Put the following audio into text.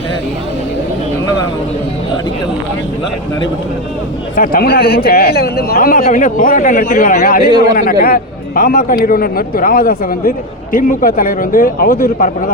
அன்னதானம் அடிக்கல் விழா நடைபெற்றது. சார், தமிழ்நாடு முழுக்க பாமகவினர் போராட்டம் நடத்திட்டு வராங்க. அதே போல என்னன்னாக்கா பாமக நிறுவனர் மருத்துவர் ராமதாஸை வந்து திமுக தலைவர் வந்து அவதூறு பரப்புனதா.